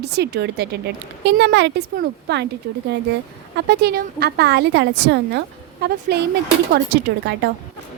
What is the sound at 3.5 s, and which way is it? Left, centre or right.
A woman's voice, right.